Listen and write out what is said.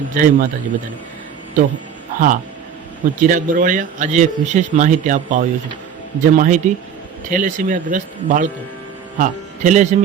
જય માતાજી બધાને. તો હા, હું ચિરાગ બરવાળિયા આજે એક વિશેષ માહિતી આપવા આવ્યો છું, જે માહિતી થેલેસેમિયાગ્રસ્ત બાળકો, હા, થેલેસેમિયા.